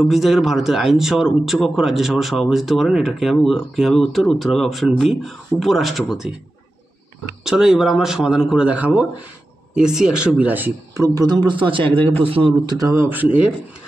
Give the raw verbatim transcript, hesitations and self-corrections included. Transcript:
চব্বিশ দাগের ভারতের আইনসভার উচ্চকক্ষ রাজ্যসভার সভাপতিত্ব করেন, এটা কী হবে কী হবে উত্তর? উত্তর হবে অপশন বি, উপরাষ্ট্রপতি। চলো এবার আমরা সমাধান করে দেখাবো এসি একশো বিরাশি। প্রথম প্রশ্ন আছে এক জায়গায়, প্রশ্নের উত্তরটা হবে অপশন এ।